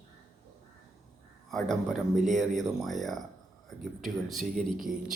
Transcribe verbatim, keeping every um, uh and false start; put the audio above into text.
ആഡംബരം വിലയേറിയതുമായ ഗിഫ്റ്റുകൾ സ്വീകരിക്കുകയും.